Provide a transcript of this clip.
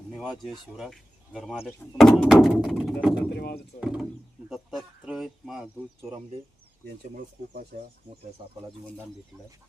धन्यवाद. जय शिवराय. गरमाले दत्तात्रय महादू चोरामले यांच्यामुळे खूप अशा मोठ्या सापाला जीवनदान भेटलं आहे.